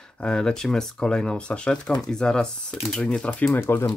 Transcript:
Lecimy z kolejną saszetką i zaraz, jeżeli nie trafimy Golden